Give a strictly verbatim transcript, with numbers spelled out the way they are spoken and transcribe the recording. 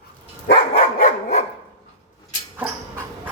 (no speech)